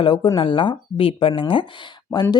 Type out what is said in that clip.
அளவுக்கு நல்லா பீட் பண்ணுங்கள். வந்து.